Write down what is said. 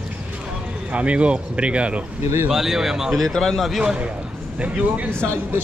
Amigo, obrigado. Beleza? Valeu, irmão. Beleza, trabalha no navio, é? You work inside the